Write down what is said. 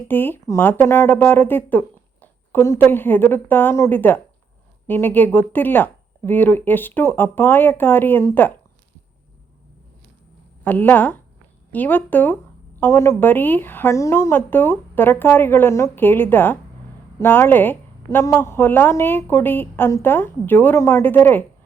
ರೀತಿ ಮಾತನಾಡಬಾರದಿತ್ತು. ಕುಂತಲ್ ಹೆದರುತ್ತಾ ನುಡಿದ, ನಿನಗೆ ಗೊತ್ತಿಲ್ಲ ವೀರು ಎಷ್ಟು ಅಪಾಯಕಾರಿ ಅಂತ. ಅಲ್ಲ, ಇವತ್ತು ಅವನು ಬರೀ ಹಣ್ಣು ಮತ್ತು ತರಕಾರಿಗಳನ್ನು ಕೇಳಿದ, ನಾಳೆ ನಮ್ಮ ಹೊಲಾನೇ ಕೊಡಿ ಅಂತ ಜೋರು ಮಾಡಿದರೆ.